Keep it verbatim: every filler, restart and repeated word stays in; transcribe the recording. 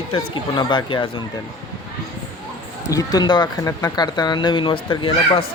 इथंच की पुन्हा बाकी अजून त्याला. इथून दवाखान्यातनं काढताना नवीन वस्त्र घ्यायला बस.